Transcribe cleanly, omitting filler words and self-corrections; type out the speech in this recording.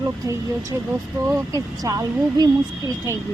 થઈ ગયો છે દોસ્તો કે ચાલવું બી મુશ્કેલ થઈ ગયું.